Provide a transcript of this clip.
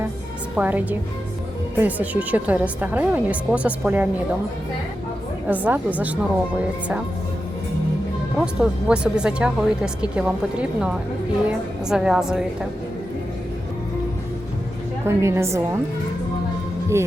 Спереді. 1400 гривень, віскоза з поліамідом. Ззаду зашнуровується. Просто ви собі затягуєте, скільки вам потрібно, і зав'язуєте. Комбінезон. І